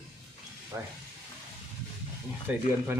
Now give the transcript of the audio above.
ไป นี่ไส้เดือนพะนะ